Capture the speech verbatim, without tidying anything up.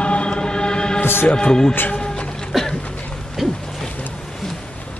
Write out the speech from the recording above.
Da se ja provučem.